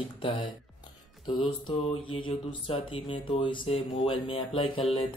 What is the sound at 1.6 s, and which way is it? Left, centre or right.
Speech, left.